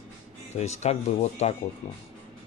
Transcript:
То есть как бы вот так вот, нахуй.